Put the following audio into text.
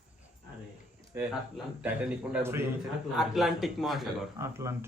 আরে টাইটানিক কোনটার মধ্যে? আটলান্টিক মহাসাগর। আটলান্টিক।